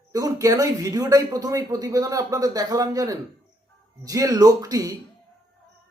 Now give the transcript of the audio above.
দেখুন, কেন এই ভিডিওটাই প্রথমেই প্রতিবেদনে আপনাদের দেখালাম জানেন? যে লোকটি